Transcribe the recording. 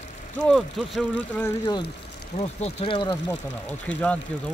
To se unutra ne vidi, prosto црево размотано, од хидранти, од.